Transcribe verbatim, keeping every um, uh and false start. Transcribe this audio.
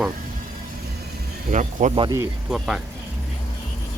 นะครับ closed body ทั่วไป